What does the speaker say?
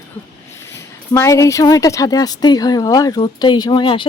মায়ের এই সময়টা ছাদে আসতেই হয় বাবা, রোদটা এই সময় আসে।